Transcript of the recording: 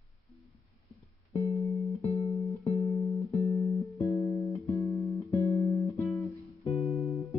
(no speech)